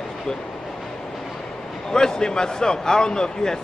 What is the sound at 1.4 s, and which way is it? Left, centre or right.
A man's voice, left.